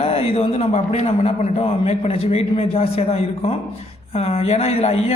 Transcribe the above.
இது வந்து நம்ம அப்படியே நம்ம என்ன பண்ணிட்டோம், மேக் பண்ணியாச்சு. வெயிட்டுமே ஜாஸ்தியாக தான் இருக்கும். ஏன்னா இதில்.